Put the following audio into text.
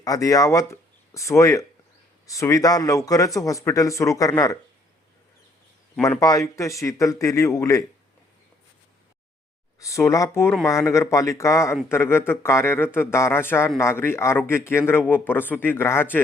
अद्ययावत सोय सुविधा लवकरच हॉस्पिटल सुरू करणार, मनपा आयुक्त शीतल तेली उगले. सोलापूर महानगरपालिका अंतर्गत कार्यरत दाराशा नागरी आरोग्य केंद्र व प्रसूतीगृहाचे.